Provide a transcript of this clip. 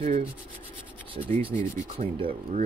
Too. So these need to be cleaned up.